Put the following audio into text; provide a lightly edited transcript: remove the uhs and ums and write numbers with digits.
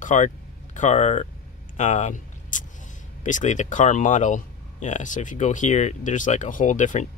car, basically the car model. Yeah, so if you go here, there's like a whole different